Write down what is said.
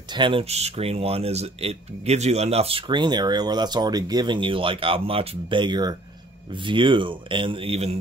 10-inch screen one is it gives you enough screen area where that's already giving you like a much bigger view and even